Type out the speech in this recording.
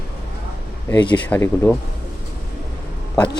এই যে শাড়িগুলো পাচ্ছেন।